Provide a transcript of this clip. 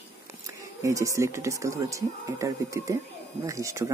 এই যে selected scale ধরেছি, এটার ভিত্তিতে আমরা হিস্টোগ্রাম।